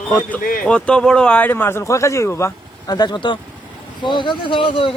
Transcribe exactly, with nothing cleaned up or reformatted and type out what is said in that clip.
কত কত বড় আইড মারছেন, কয় কেজি হইব বা আন্দাজ মতো? ছয় কেজি, সাড়ে ছয়।